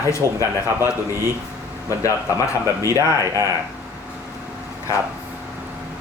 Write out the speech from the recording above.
ให้ชมกันนะครับ ว่าตัวนี้มันจะสามารถทำแบบนี้ได้ ครับ